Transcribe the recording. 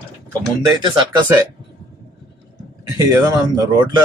ముందైతే సర్కసే, ఇదేదో మనం రోడ్లో.